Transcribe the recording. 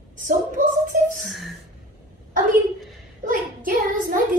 Some positives? I mean, like, yeah, there's negatives.